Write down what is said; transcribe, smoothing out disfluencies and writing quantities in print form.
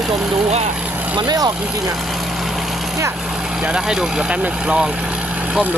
ผู้ชมดูว่ามันไม่ออกจริงๆอ่ะ เนี่ยเดี๋ยวจะให้ดูเดี๋ยวแป๊บนึงลอง ก้มดู